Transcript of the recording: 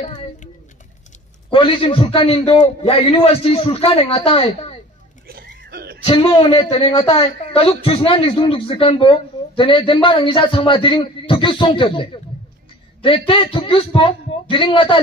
ཀོ་ལེཇ་ཧྲུལ་ཁན་ཨིན་འགྲོ་ཡ་ཡུ་ནི་ཝར་སི་ཊི་ཧྲུལ་ཁན་ནི་ང་ཏང་ཆེན་མོ་ནེ་ཏེ་ནེ་ང་ཏང་ཀ་ཟུག་ཇུས་ངན་རིག་བཟུང་འདུག་ཟེར་ཁན་བོ་ཏེ་ནེ་བདེན་པ་རང་ཉེ་ཞ་ཚང་མ་དེ་རིང་ཐུགས་རྒྱུས་སོང་སྟེ་ཡོད་ལེ། ཏེ་ཐུགས་རྒྱུས་པོ་དེ་རིང་ང་ཏང་